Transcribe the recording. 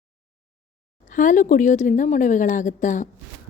ಹಾಲು ಕುಡಿಯೋದ್ರಿಂದ ಮೊಡವೆಗಳಾಗುತ್ತಾ?